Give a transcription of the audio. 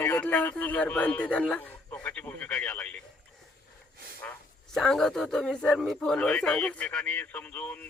सांगितलं होतं सर, पण ते त्यांना टोकाची भूमिका घ्यायला लागली. हा? सांगत होतो मी सर, मी फोनवर सांगत एकमेकांनी समजून.